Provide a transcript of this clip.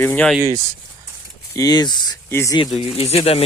Рівняю із Ізідою. Ізіда.